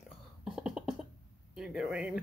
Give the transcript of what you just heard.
What are you doing?